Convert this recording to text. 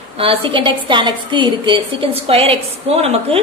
Secant X tan எக்ஸ்க்கு இருக்கு, சீக்கன் square எக்ஸ்க்கும் நமக்கு.